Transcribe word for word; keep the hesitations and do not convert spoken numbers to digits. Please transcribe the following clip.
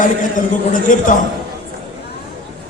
కార్యకర్తలకు కూడా చెప్తాం.